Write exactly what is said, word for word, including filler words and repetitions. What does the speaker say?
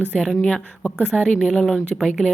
శరణ్య ఒక్కసారి నీళ్ళలో నుంచి పైకి.